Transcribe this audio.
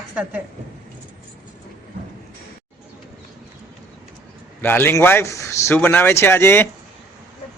સાથે. Darling wife, શું બનાવે છે આજે?